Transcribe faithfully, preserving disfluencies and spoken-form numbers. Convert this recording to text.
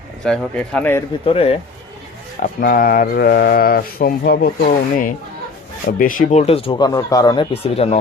যাই হোক, এখানে এর ভিতরে আপনার সম্ভবত উনি বেশি ভোল্টেজ ঢোকানোর কারণে পিসিবিটা।